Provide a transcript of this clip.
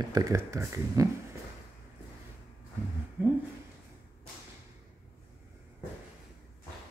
Este que está aquí, ¿no?